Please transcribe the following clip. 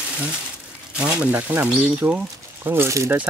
Đó, mình đặt nó nằm nghiêng xuống. Có người thì người ta.